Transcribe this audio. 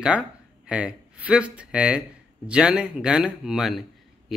का है। फिफ्थ है जन गण मन।